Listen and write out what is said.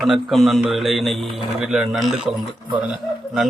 வணக்கம் நண்பர்களே, இன்றைக்கி எங்கள் வீட்டில் நண்டு குழம்பு பாருங்கள். நண்டு.